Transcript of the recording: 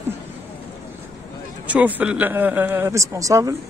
تشوف ال responsable.